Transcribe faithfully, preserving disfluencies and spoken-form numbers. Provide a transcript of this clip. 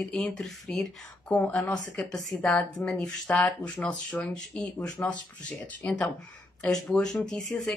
interferir com a nossa capacidade de manifestar os nossos sonhos e os nossos projetos. Então, as boas notícias é